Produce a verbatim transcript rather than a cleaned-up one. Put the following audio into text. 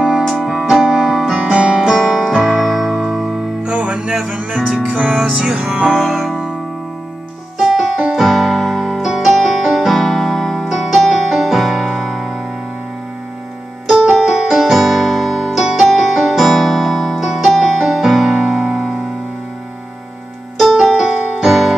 Oh, I never meant to cause you harm.